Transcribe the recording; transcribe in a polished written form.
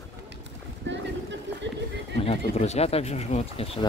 У меня тут друзья также живут. Я сюда.